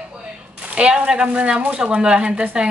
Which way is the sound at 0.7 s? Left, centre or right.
Centre.